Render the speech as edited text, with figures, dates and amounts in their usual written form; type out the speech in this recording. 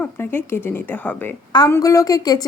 আপনাকে কেটে নিতে হবে। আমগুলোকে কেচে।